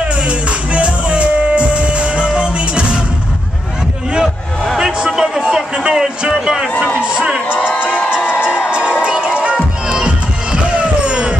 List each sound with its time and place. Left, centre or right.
0.3 s music: right
5.1 s a sound: centre
8.6 s music: right